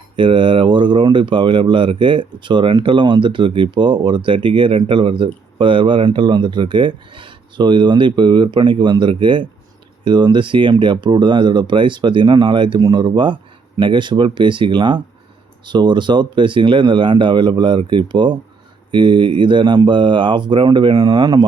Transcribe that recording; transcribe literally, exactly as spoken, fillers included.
ஒரு கிரவுண்டு இப்போ அவைலபிளாக இருக்குது. ஸோ ரெண்டலும் வந்துட்டுருக்கு. இப்போது ஒரு thirty K rental வருது, முப்பதாயிரரூபா ரெண்டல் வந்துட்டுருக்கு. ஸோ இது வந்து இப்போ விற்பனைக்கு வந்திருக்கு. இது வந்து சிஎம்டி அப்ரூவ்டு தான். இதோட ப்ரைஸ் பார்த்திங்கன்னா நாலாயிரத்தி முந்நூறுரூபா, நெகோஷியபிள், பேசிக்கலாம். ஸோ ஒரு சவுத் ஃபேஸிங்கில் இந்த லேண்ட் அவைலபிளாக இருக்குது இப்போது. இதை நம்ம ஆஃப் கிரவுண்டு வேணும்னா நம்ம.